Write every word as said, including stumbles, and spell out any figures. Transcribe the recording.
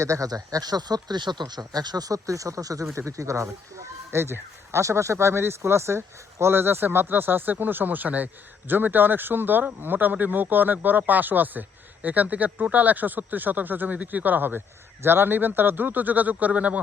দেখা যায় একশো ছত্রিশ শতাংশ, একশো ছত্রিশ শতাংশ জমিতে বিক্রি করা হবে। এই যে আশেপাশে প্রাইমারি স্কুল আছে, কলেজ আছে, মাদ্রাসা আছে, কোনো সমস্যা নেই। জমিটা অনেক সুন্দর, মোটামুটি মুখও অনেক বড়, পাশও আছে। এখান থেকে টোটাল একশো ছত্রিশ শতাংশ জমি বিক্রি করা হবে। যারা নেবেন তারা দ্রুত যোগাযোগ করবেন এবং।